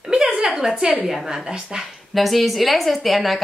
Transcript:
Miten sinä tulet selviämään tästä? No siis yleisesti en.